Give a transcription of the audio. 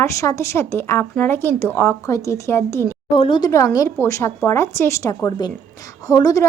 আর সাথে সাথে আপনারা কিন্তু অক্ষয় তৃতীয়ার দিন হলুদ রঙের পোশাক পরার চেষ্টা করবেন। হলুদ।